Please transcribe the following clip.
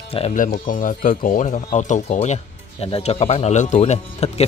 Rồi, em lên một con cơ cổ này, con auto cổ nha, dành ra cho các bác nào lớn tuổi này, thích cái.